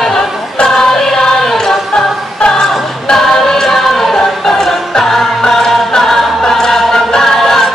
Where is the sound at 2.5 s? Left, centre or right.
Centre.